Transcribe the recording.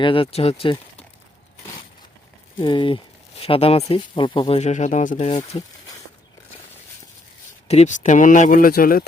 দেখা যাচ্ছে হচ্ছে এই সাদামাছি, অল্প বয়সের সাদামাছি দেখা যাচ্ছে। থ্রিপস তেমন নাই বললে চলে।